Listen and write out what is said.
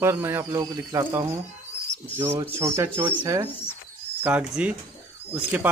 पर मैं आप लोगों को दिखलाता हूँ जो छोटा चोंच है कागजी, उसके पास।